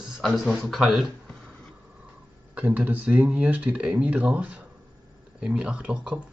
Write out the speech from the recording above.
Es ist alles noch so kalt. Könnt ihr das sehen? Hier steht Amy drauf. Amy Achtlochkopf.